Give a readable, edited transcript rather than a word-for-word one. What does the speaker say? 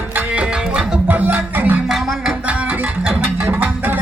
முத்து பல்லாக்கிரி மாமன் வந்தானடி கண்ணன்.